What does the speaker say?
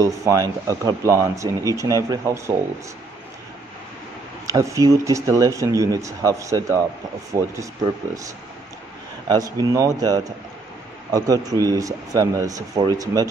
Will find agar plants in each and every household. A few distillation units have set up for this purpose. As we know that agar tree is famous for its